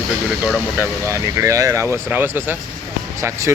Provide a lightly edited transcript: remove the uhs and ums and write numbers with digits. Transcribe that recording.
रुपये किलो. केवढा मोठा आहे बघा. आणि इकडे आहे रावस. रावस कसा? 700.